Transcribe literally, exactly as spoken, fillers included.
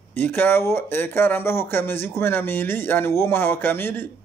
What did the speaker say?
Ikawo ekaramba ho kamezi kumi na mili, yani wo mwaha wa kamili.